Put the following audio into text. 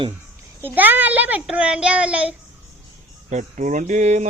ഇതാ നല്ല പെട്രോൾ വണ്ടിയാ നല്ലത്. പെട്രോൾ വണ്ടി.